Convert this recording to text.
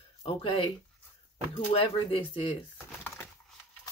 Okay? Whoever this is.